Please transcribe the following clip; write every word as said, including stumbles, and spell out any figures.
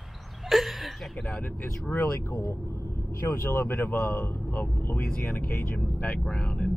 Check it out. It, it's really cool. Shows you a little bit of a of Louisiana Cajun background and.